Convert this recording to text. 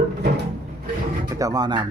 เขาเจ้ามาเอาน้ำ